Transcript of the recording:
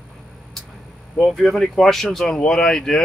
Well, if you have any questions on what I did